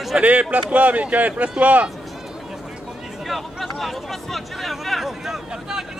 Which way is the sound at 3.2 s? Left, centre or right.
Centre.